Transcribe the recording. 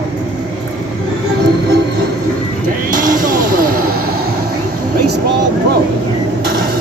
Game over. Baseball Pro.